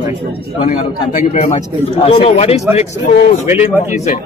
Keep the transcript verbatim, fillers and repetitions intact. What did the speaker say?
Running out of time. Thank you very much. Uh, Solo, what is next for Zweli Mkhize?